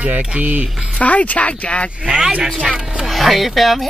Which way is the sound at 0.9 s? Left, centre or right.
Left.